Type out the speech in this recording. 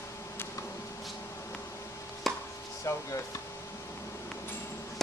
So good.